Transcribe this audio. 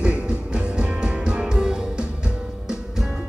Kings.